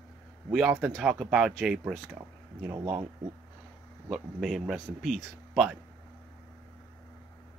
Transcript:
We often talk about Jay Briscoe, you know, long may him rest in peace, but